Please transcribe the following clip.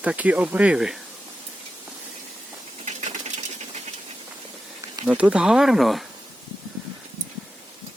Такі обриви. Ну тут гарно.